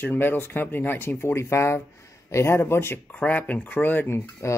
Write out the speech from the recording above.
Metals Company, 1945. It had a bunch of crap and crud and